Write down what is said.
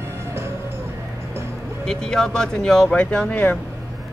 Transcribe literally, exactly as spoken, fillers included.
Hit the yellow button, y'all, right down there.